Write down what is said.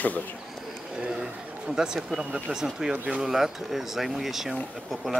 Fundacja, którą reprezentuję od wielu lat, zajmuje się popularyzacją.